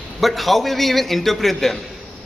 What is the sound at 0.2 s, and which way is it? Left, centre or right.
A man's voice, centre.